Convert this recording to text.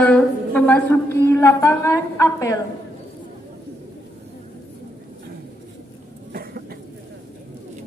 Memasuki lapangan apel.